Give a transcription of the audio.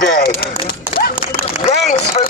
Day. Thanks for